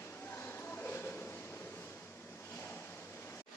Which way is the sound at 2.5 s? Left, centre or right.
Left.